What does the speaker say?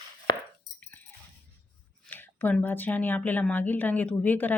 पण बादशहाने आपल्याला मागील रांगेत उभे करावे.